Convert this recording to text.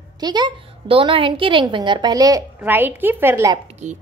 ठीक है, दोनों हैंड की रिंग फिंगर, पहले राइट की फिर लेफ्ट की।